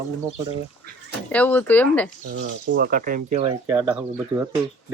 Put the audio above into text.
આવવું ન પડે હવે. એવું હતું એમ ને? હા, કુવા કાંઠે એમ કહેવાય કે આડાહવડું બધું હતું.